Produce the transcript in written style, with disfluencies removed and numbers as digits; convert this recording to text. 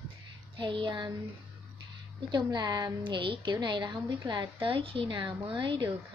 Thì nói chung là nghỉ kiểu này là không biết là tới khi nào mới được.